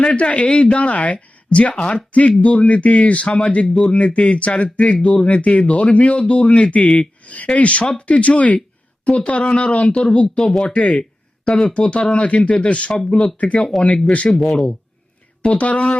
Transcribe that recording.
এটা এই দাঁড়ায় যে আর্থিক দুর্নীতি, সামাজিক দুর্নীতি, চারিত্রিক দুর্নীতি, ধর্মীয় দুর্নীতি, এই সব কিছুই প্রতারণার অন্তর্ভুক্ত বটে। তবে প্রতারণা কিন্তু এদের সবগুলোর থেকে অনেক বেশি বড়। প্রতারণার।